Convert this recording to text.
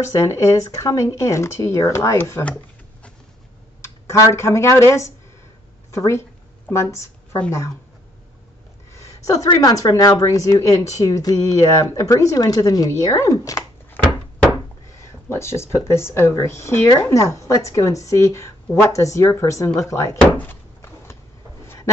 Person is coming into your life. Card coming out is 3 months from now. So 3 months from now brings you into the new year. Let's just put this over here. Now let's go and see, what does your person look like?